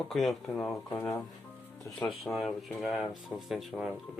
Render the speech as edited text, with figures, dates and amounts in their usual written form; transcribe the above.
Okoniówkę na okonia. Też leszcze na nią wyciągałem, są zdjęcia na YouTube.